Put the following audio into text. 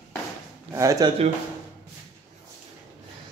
है चाचू।